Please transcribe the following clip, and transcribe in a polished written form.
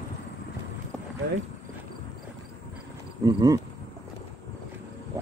Okay. Mm-hmm.